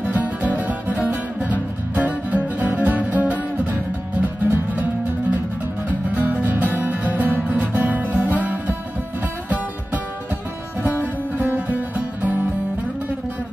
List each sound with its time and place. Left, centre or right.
0.0 s music: right
5.9 s music: right
11.0 s music: right